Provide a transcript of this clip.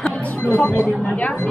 Yeah.